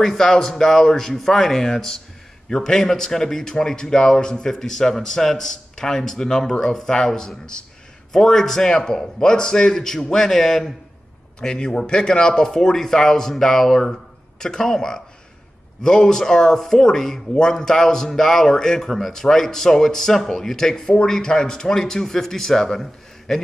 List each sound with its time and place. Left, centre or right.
0.0 s speech: centre
18.9 s speech: centre